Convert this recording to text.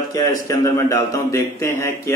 क्या इसके अंदर मैं डालता हूँ, देखते हैं क्या।